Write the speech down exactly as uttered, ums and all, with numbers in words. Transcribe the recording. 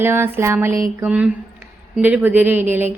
Hello, അസ്സലാമു അലൈക്കും. എന്റെ ഒരു പുതിയൊരു വീഡിയോയിലേക്ക്.